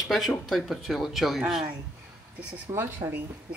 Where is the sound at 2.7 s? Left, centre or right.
Right.